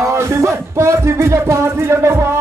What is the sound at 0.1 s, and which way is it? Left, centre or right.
Music, right.